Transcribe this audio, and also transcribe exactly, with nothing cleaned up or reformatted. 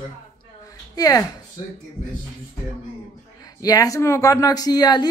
Ja. Så en masse, du skal have med hjem. Ja, så må man godt nok sige, at jeg har lige.